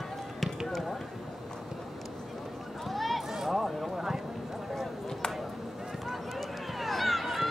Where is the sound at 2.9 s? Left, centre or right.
Centre.